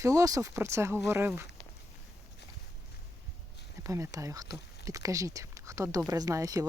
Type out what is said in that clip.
Філософ про це говорив. Не пам'ятаю хто. Підкажіть, хто добре знає філософію.